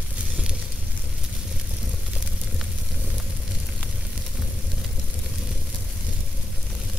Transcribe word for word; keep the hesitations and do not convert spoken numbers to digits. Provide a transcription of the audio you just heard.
(no speech)